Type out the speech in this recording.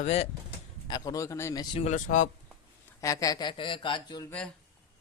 হবে। এখনও এখানে মেশিনগুলো সব এক এক এক এক কাজ চলবে।